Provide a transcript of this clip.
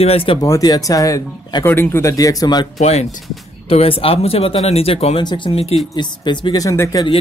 Device का बहुत ही अच्छा है according to the DxOMark point. तो गाइस आप मुझे बताना नीचे कमेंट सेक्शन में कि इस स्पेसिफिकेशन देखकर ये